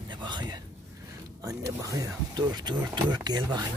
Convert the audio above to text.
Anne bakıyor. Anne bakıyor. Dur dur dur gel bakayım.